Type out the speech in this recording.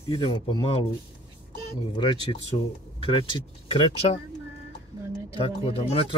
Idemo po malu vrećicu kreča. Tako da ne treba.